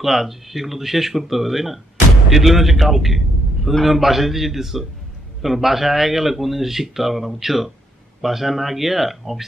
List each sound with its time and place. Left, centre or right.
0.0 s speech: centre